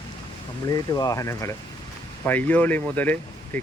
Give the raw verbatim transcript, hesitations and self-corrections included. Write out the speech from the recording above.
Complete വാഹനങ്ങൾ പയ്യോളി മുതൽ.